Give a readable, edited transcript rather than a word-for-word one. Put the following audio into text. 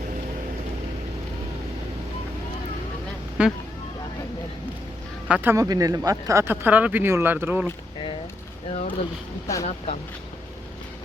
Hı? Ata mı binelim? Ata paralı biniyorlardır oğlum. Orada bir tane at kalmış.